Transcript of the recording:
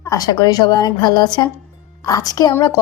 আশা করি সবাই অনেক ভালো আছেন। আজকে আমরা